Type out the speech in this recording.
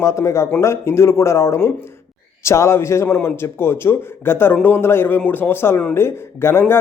మాత్రమే కాకుండా హిందువులు కూడా రావడము చాలా విశేషమని మనం చెప్పుకోవచ్చు. గత 223 సంవత్సరాల నుండి ఘనంగా.